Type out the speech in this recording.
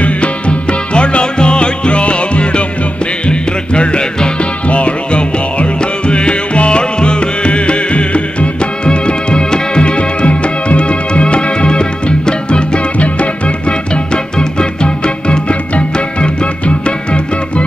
வளமாய் திராவிட முன்னேற்ற கழகம் வாழ்க வாழ்கவே வாழ்கவே.